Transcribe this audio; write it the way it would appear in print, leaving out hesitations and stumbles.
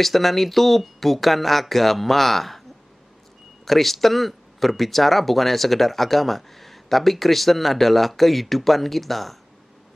Kekristenan itu bukan agama. Kristen berbicara bukan hanya sekedar agama, tapi Kristen adalah kehidupan kita.